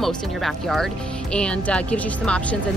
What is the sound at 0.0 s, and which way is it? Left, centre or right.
Speech, centre.